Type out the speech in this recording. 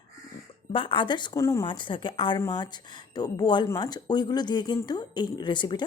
বা আদার্স কোনো মাছ থাকে, আর মাছ, তো বোয়াল মাছ, ওইগুলো দিয়ে কিন্তু এই রেসিপিটা।